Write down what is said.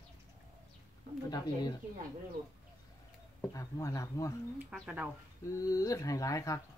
ดับอีกเลย ลาบงัว ลาบงัว ผักกะเดา อืด ให้หลายคัก